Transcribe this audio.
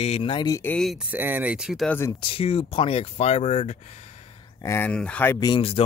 A 98 and a 2002 Pontiac Firebird, and high beams don't.